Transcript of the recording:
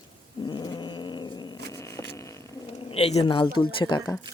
এই যে নাল তুলছে কাকা।